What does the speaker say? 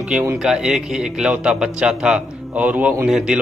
क्योंकि उनका एक ही इकलौता बच्चा था और वो उन्हें दिल।